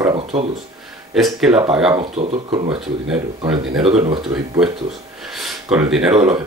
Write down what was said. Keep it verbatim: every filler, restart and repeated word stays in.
Todos. Es que la pagamos todos con nuestro dinero, con el dinero de nuestros impuestos, con el dinero de los